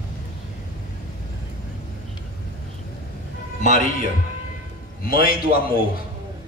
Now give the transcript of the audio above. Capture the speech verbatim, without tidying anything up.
Maria, Mãe do Amor.